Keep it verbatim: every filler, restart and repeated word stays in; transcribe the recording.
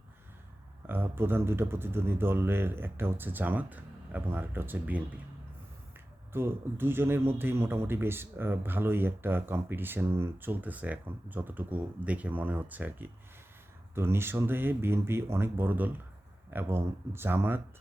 প্রধান দুইটা প্রতিদ্বন্দ্বী দলের একটা হচ্ছে জামাত এবং আরেকটা হচ্ছে বিএনপি। তো দুইজনের মধ্যেই মোটামুটি বেশ ভালোই একটা কম্পিটিশন চলতেছে এখন, যতটুকু দেখে মনে হচ্ছে আর কি। তো নিঃসন্দেহে বিএনপি অনেক বড় দল এবং জামাত।